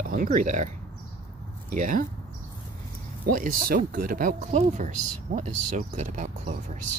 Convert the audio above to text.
Hungry there. Yeah? What is so good about clovers? What is so good about clovers?